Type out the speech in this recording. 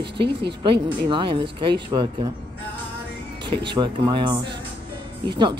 His teeth, he's blatantly lying, this caseworker. Caseworker, my arse. He's not.